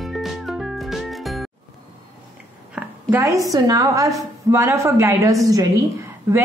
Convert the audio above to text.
Guys, so now one of our gliders is ready.